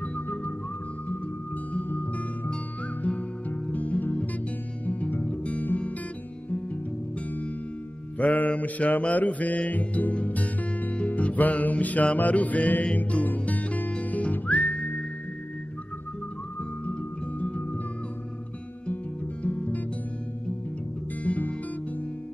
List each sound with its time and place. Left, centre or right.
0.0 s music: left
2.0 s music: left
8.2 s music: left
17.4 s music: left
19.4 s music: left
21.2 s music: left